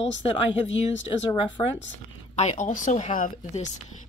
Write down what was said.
That I have used as a reference. I also have this